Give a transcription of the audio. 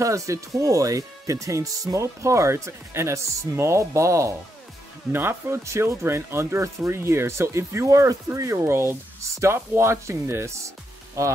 Because the toy contains small parts and a small ball. Not for children under 3 years. So if you are a 3-year-old, stop watching this.